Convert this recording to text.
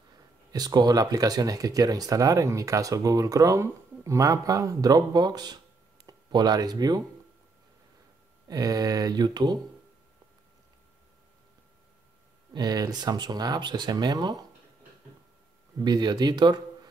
Escojo las aplicaciones que quiero instalar, en mi caso Google Chrome, Mapa, Dropbox, Polaris View, YouTube, el Samsung Apps, ese Memo, Video Editor.